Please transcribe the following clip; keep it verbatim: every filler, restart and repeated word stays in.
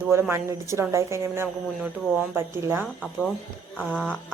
ഇതുപോലെ മണ്ണിടിച്ചിലുണ്ടായി കഴിഞ്ഞാൽ പിന്നെ നമുക്ക് മുന്നോട്ട് പോകാൻ പറ്റില്ല. അപ്പോൾ.